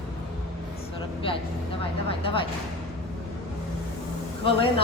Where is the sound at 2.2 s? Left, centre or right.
Centre.